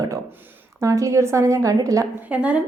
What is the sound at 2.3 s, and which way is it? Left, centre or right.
Speech, centre.